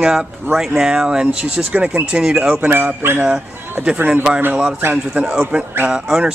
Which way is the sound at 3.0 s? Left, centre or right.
Right.